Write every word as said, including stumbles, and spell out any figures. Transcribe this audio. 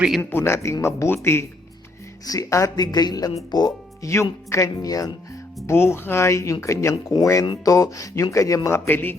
Suriin po nating mabuti si Ate Gay lang po yung kanyang buhay, yung kanyang kwento, yung kanyang mga pelikula.